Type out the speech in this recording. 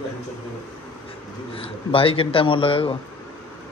ଭାଇ କେନ୍ ଟାଇମ୍ ଅଲଗା ଗୋ?